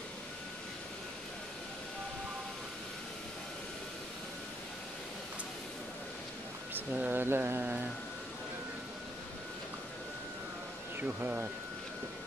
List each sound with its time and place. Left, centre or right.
6.7 s speech: right
11.0 s speech: right